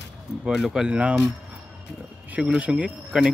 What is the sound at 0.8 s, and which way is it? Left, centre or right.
Speech, centre.